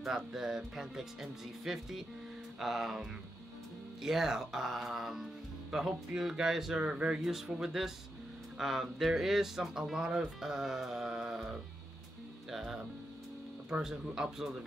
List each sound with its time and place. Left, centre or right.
0.0 s speech: centre
6.8 s speech: centre
7.2 s speech: centre